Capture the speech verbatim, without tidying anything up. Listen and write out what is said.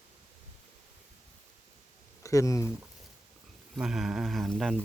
ขึ้น มาหาอาหารด้าน